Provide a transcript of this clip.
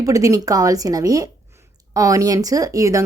ఇప్పుడు దీనికి కావాల్సినవి ఆనియన్స్ ఈ విధంగా.